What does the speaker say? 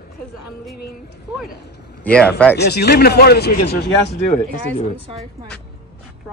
Because I'm leaving to Florida. Yeah, facts. Yeah, she's leaving to Florida this weekend, so she has to do it. Guys, I'm sorry for my.